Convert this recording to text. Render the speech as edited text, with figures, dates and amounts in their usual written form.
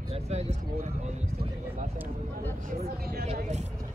That's why I just wore all those things. Because last time I was a little difficult. I was like.